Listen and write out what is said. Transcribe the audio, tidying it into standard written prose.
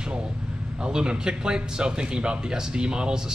Aluminum kickplate, so thinking about the SD models, the